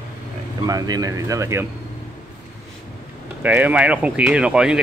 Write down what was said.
Đấy, cái màng zin này thì rất là hiếm. Cái máy lọc không khí thì nó có những cái.